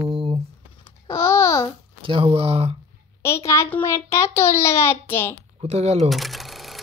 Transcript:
ও। क्या हुआ? এই কাকিমাটা চলে গেছে। কোথায় গেল?